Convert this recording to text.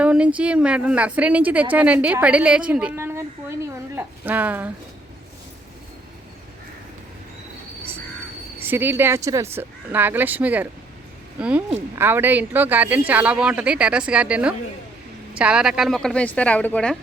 నుంచి madam nursery నుంచి తెచ్చానండి, పడి లేచింది. కొన్నాను కానీ పోయినాయి ఉండలే. సిరి న్యాచురల్స్ నాగలక్ష్మి గారు. ఆవిడ ఇంట్లో గార్డెన్ చాలా బాగుంటుంది, టెర్రస్ గార్డెన్. చాలా రకాల మొక్కలు పెంచుతారు ఆవిడ కూడా.